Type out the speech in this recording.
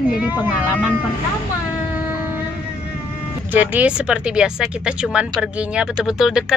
Jadi pengalaman pertama. Jadi seperti biasa kita cuman perginya betul-betul dekat.